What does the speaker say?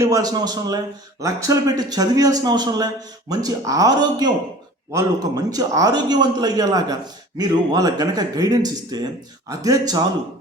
ఇవ్వాల్సిన అవసరం లే, లక్షలు పెట్టి చదివేయాల్సిన అవసరం లే. మంచి ఆరోగ్యం, వాళ్ళు ఒక మంచి ఆరోగ్యవంతులు అయ్యేలాగా మీరు వాళ్ళ గనక గైడెన్స్ ఇస్తే అదే చాలు.